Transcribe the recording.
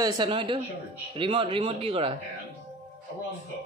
আছে ন এইটো ৰিম'ট কি কৰা?